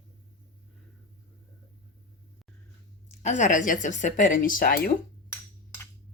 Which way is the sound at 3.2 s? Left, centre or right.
Left.